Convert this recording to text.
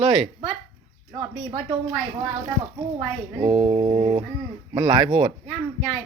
เลย เบิดรอบนี้บ่จงไว้เพราะว่าเอาแต่บักฟูไว้ โอ้ มัน มันหลายโพด ย่ำใหญ่